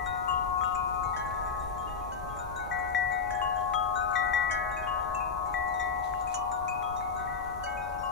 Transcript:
(no speech)